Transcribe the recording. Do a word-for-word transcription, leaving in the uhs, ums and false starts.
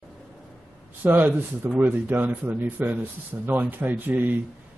So this is the worthy donor for the new furnace. It's a nine kilogram.